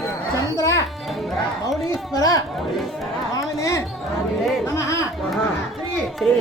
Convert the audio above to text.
చంద్ర మౌళీశ్వర స్వామినే నమః. శ్రీ.